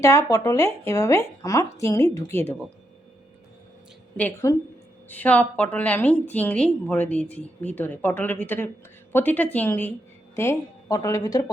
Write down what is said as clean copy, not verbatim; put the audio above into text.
পটলে এভাবে আমার চিংড়ি ঢুকিয়ে দেবো। দেখুন, সব পটলে আমি চিংড়ি ভরে দিয়েছি ভিতরে, পটলের ভিতরে প্রতিটা চিংড়িতে, পটলের ভিতরে।